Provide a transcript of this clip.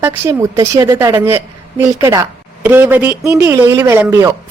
പക്ഷെ മുത്തശ്ശി അത് തടഞ്ഞ്, നിൽക്കടാ രേവതി, നിന്റെ ഇലയിൽ വിളമ്പിയോ?